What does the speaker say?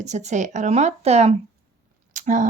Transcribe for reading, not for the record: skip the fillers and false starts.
Цей аромат.